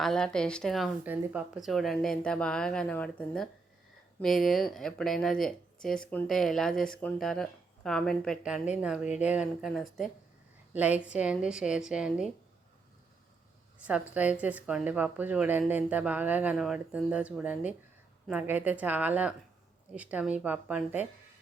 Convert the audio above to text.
చాలా టేస్ట్గా ఉంటుంది. పప్పు చూడండి ఎంత బాగా కనబడుతుందో. మీరు ఎప్పుడైనా చేసుకుంటే ఎలా చేసుకుంటారో కామెంట్ పెట్టండి. నా వీడియో కనుక నచ్చితే లైక్ చేయండి, షేర్ చేయండి, సబ్స్క్రైబ్ చేసుకోండి. పప్పు చూడండి ఎంత బాగా కనబడుతుందో చూడండి. నాకైతే చాలా ఇష్టం ఈ పప్పు అంటే.